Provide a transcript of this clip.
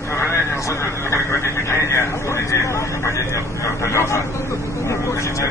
К сожалению, вынуждены прекратить учения в связи с падением вертолета.